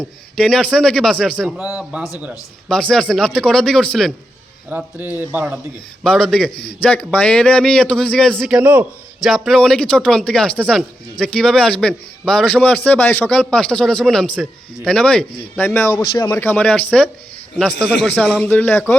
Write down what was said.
ট্রেনে আসছেন নাকি বাসে আসছেন? আমরা বাসে করে আসছি। বাসে আসছেন। রাত্রে কটার দিকে উঠছিলেন? রাত্রে 12টার দিকে। 12টার দিকে। যাক, বাইরে আমি এত কিছু জিজ্ঞাসা কেন যে আপনারা অনেকেই চট্টগ্রাম থেকে আসতে চান যে কিভাবে আসবেন। 12টার সময় আসছে ভাই, সকাল 5টা 6টার সময় নামছে, তাই না ভাই? নাইমা অবশ্যই আমার খামারে আসছে, নাস্তা করছে আলহামদুলিল্লাহ। এখন।